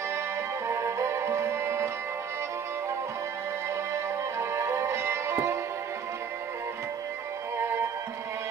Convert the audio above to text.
(no speech)